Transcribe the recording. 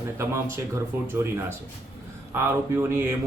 અને તમામ છે ઘરફોડ ચોરીના છે. આ આરોપીઓની એમઓ.